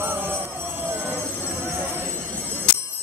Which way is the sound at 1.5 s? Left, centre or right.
Right.